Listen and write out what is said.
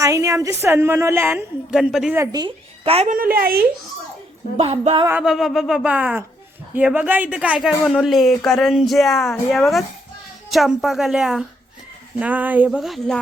आईने आमचे सण बनवले गणपतीसाठी. काय बनवले आई? बाबा बाबा बाबा बाबा, हे बघा इथे काय काय बनवले. करंज्या, हे बघा, चंपाकल्या ना, हे बघा.